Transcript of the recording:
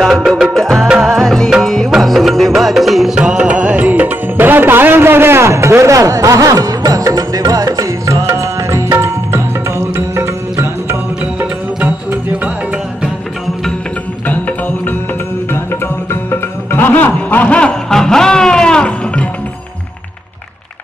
जागवित आली वासुदेवाची स्वारी. चला टाळ्या जाऊ द्या जोरदार. आहा. वासुदेवाची स्वारी. दान पाऊल, दान पाऊल, वासुदेवाला दान पाऊल, दान पाऊल, दान पाऊल. आहा आहा आहा.